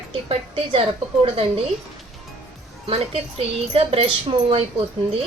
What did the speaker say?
పట్టి పట్టి జరపకూడదండి, మనకి ఫ్రీగా బ్రష్ మూవ్ అయిపోతుంది.